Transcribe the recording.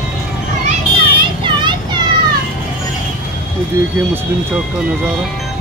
ये देखिए मुस्लिम चौक का नज़ारा।